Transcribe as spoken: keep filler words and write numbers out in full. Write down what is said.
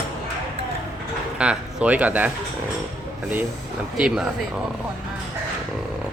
อ่ะโซยก่อนนะอืมอันนี้น้ำจิ้มเหรออ๋อ ท่วมท้นมาก อ๋อ